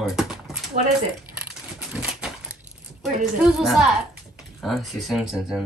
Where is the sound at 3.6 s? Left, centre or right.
Centre.